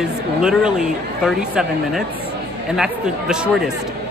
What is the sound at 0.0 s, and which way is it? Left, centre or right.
Speech, centre.